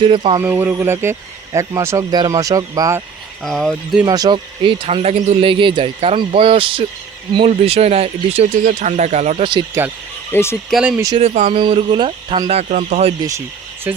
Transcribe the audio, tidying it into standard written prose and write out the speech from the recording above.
ফার্মে গরুগুলোকে 1 মাস হোক, 1.5 মাস হোক বা 2 মাস হোক, এই ঠান্ডা কিন্তু লেগেই যায়। কারণ বয়স মূল বিষয় নয়, বিষয় হচ্ছে যে ঠান্ডাকাল অর্থাৎ শীতকাল। এই শীতকালে মিশরীয় ফাওমি মুরগিগুলো ঠান্ডা আক্রান্ত হয় বেশি।